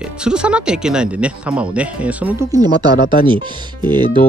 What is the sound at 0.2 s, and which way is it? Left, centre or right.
Speech, centre.